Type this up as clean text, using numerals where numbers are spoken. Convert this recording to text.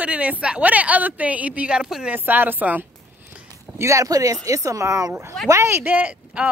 Put it inside. What that other thing, Ethan? You got to put it inside of something. You got to put it in. It's some. Wait, that.